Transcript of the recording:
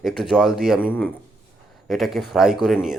একটু জল দিয়ে আমি এটাকে ফ্রাই করে নিয়েছি।